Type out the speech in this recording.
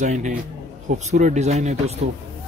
Design है, खूबसूरत design है दोस्तों।